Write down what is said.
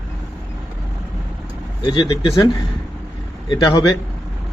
এই যে দেখতেছেন, এটা হবে।